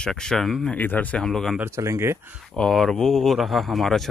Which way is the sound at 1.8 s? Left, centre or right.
Right.